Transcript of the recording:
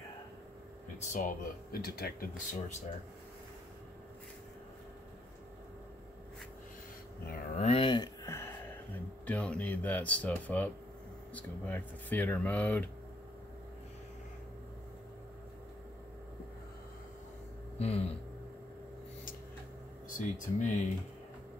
It detected the source there. All right, I don't need that stuff up. Let's go back to theater mode. See, to me,